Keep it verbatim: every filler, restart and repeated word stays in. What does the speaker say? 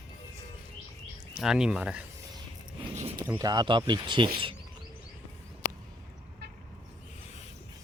આ નહીં મારે, કેમ કે આ તો આપણી જ છે જ.